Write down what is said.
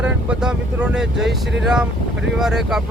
બધા મિત્રોને જય શ્રી રામ. ફરીવાર એક આપણો.